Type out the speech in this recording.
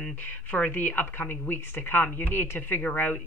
for the upcoming weeks to come. You need to figure out